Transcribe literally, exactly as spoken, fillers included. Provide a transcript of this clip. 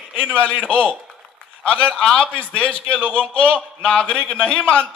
Invalid हो। अगर आप इस देश के लोगों को नागरिक नहीं मानते।